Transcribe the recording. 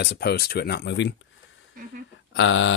As opposed to it not moving.